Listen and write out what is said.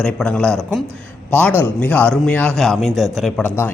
திரைப்படங்களாக இருக்கும். பாடல் மிக அருமையாக அமைந்த திரைப்படம் தான்.